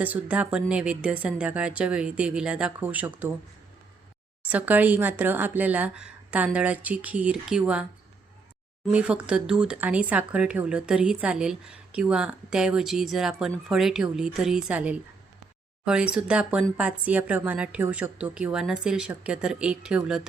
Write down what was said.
सुद्धा आपण नैवेद्य संध्याकाळच्या वेळी देवीला दाखवू शकतो. सकाळी मात्र आपल्याला तांदळाची खीर किंवा तुम्ही फक्त दूध आणि साखर ठेवलं तरीही चालेल किंवा त्याऐवजी जर आपण फळे ठेवली तरीही चालेल. फळेसुद्धा आपण 5 या प्रमाणात ठेवू शकतो किंवा नसेल शक्य तर 1 ठेवलं.